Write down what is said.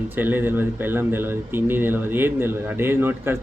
చెల్లె తెలియదు, పెళ్ళం తెలియదు, తిండి తెలియదు, ఏం తెలియదు. అదే నోటికి.